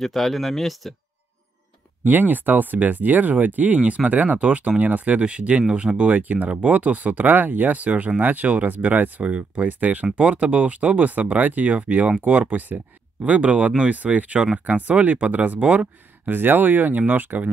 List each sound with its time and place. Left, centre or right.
0.0 s speech: centre
2.0 s speech: right
16.3 s speech: right